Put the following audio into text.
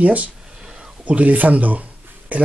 Utilizando el